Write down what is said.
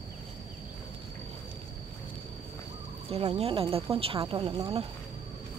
Chỉ là nhớ đàn quan sát rồi nó nè.